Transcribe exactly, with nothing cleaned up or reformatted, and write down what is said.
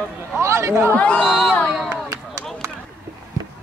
Ale